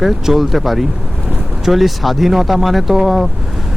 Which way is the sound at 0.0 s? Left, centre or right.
Centre.